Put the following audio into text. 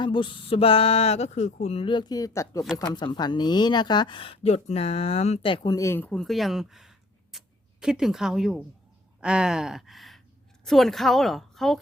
บุษบาก็คือคุณเลือกที่จะตัดจบในความสัมพันธ์นี้นะคะ หยดน้ำแต่คุณเองคุณก็ยัง คิดถึงเขาอยู่ ส่วนเขาเหรอเขา